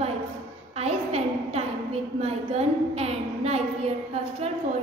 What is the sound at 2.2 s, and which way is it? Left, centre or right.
A woman's voice, right.